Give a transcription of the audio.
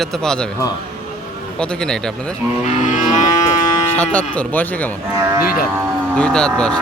তো পাওয়া যাবে। হ্যাঁ। কত কিনা এটা আপনাদের? 77। বয়সে কেমন? দুই দাঁত। দুই দাঁত বয়স।